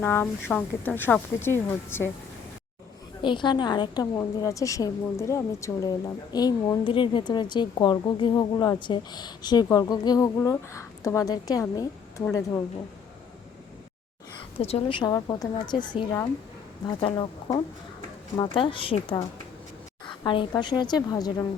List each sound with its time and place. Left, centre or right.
0.0 s a woman's voice: centre
3.2 s a woman's voice: centre
14.6 s a woman's voice: left
16.8 s a woman's voice: centre